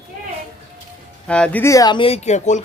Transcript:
হ্যাঁ দিদি, আমি এই।